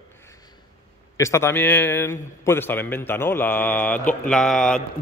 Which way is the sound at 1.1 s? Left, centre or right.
Centre.